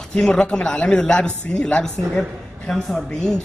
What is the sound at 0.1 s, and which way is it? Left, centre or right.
A man's voice, centre.